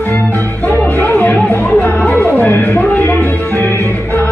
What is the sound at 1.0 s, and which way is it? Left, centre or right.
Music, left.